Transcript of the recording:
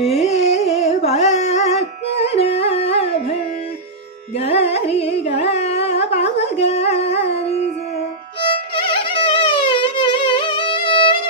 Padmanabha Gari Ga Pa Gari Sa.